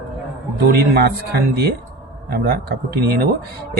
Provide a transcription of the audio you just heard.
দড়ির মাঝখান দিয়ে আমরা কাপড়টি নিয়ে নেব।